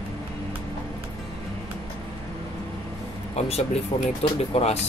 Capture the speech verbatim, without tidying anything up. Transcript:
Kamu bisa beli furnitur, dekorasi.